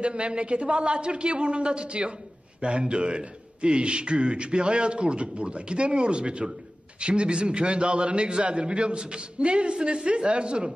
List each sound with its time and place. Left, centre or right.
0.0 s a man's voice: right